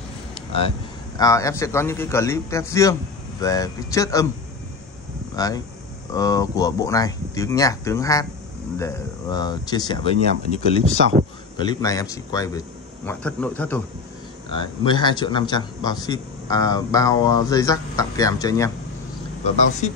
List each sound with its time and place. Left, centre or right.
0.3 s speech: centre
5.3 s a man's voice: centre
11.5 s a man's voice: centre
19.4 s a man's voice: left